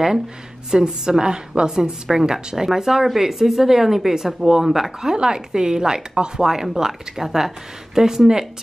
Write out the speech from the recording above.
In since summer, well, since spring actually. My Zara boots, these are the only boots I've worn, but I quite like the like off-white and black together. This knit